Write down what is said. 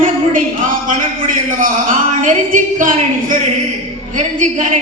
பணக்குடி. பணக்குடி அல்லவா? நெருஞ்சி காலனி. சரி. நெருஞ்சி காலனி.